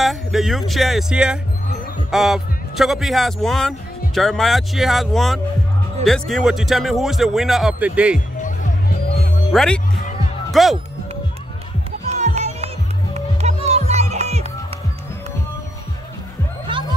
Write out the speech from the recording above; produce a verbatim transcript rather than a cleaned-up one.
The youth chair is here. Uh, Chokopi has one. Jeremiah Chair has one. This game will determine who is the winner of the day. Ready? Go! Come on, ladies! Come on, ladies! Come